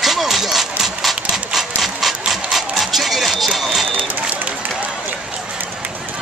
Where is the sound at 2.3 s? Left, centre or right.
Centre.